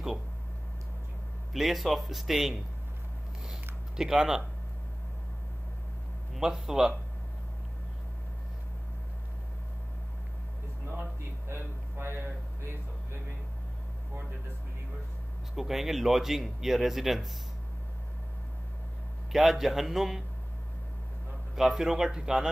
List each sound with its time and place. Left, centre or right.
1.5 s speech: centre
3.9 s a man's voice: centre
6.3 s a man's voice: centre
11.4 s a sound: right
15.5 s speech: centre
19.3 s speech: centre
21.5 s a man's voice: centre